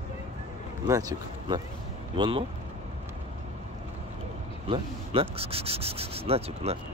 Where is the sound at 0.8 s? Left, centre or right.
Centre.